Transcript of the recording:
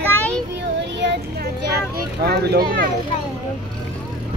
हाँ, व्लॉग बना लो।